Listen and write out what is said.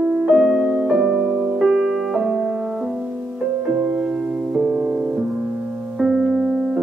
(no speech)